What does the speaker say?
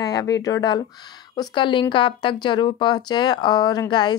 नया वीडियो डालूँ उसका लिंक आप तक ज़रूर पहुँचे। और गाइस।